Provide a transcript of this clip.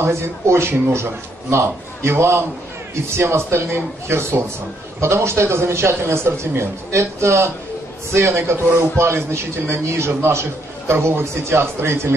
Магазин очень нужен нам, и вам, и всем остальным херсонцам, потому что это замечательный ассортимент. Это цены, которые упали значительно ниже в наших торговых сетях строительных.